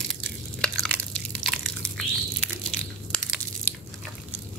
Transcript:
(no speech)